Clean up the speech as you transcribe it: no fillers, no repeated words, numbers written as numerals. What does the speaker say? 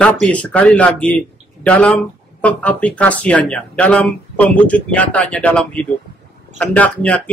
Tapi sekali lagi, dalam pengaplikasiannya, dalam pemwujud nyatanya dalam hidup, hendaknya